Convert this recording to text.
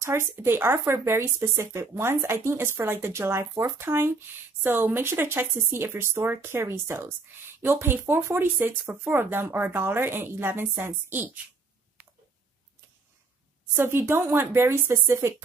They are for very specific ones. I think it's for like the July 4th time. So make sure to check to see if your store carries those. You'll pay $4.46 for four of them, or $1.11 each. So if you don't want very specific